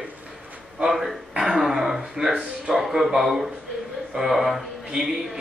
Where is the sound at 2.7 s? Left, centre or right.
Centre.